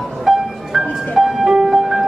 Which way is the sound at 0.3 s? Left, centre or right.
Centre.